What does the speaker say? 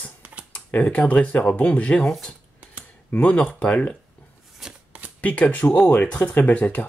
Carte dresseur bombe géante, Monorpal, Pikachu, oh elle est très très belle cette carte.